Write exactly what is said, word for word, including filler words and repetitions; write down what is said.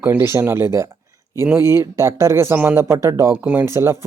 ಕಂಡೀಷನಲ್ಲಿದೆ. ಇನ್ನು ಈ ಟ್ರ್ಯಾಕ್ಟರ್ಗೆ ಸಂಬಂಧಪಟ್ಟ ಡಾಕ್ಯುಮೆಂಟ್ಸ್ ಎಲ್ಲ.